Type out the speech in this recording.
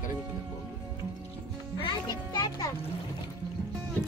Karibu.